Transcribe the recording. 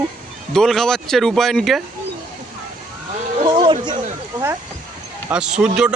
দোল খাওয়াচ্ছে রূপায়ণকে। আর সূর্যটা।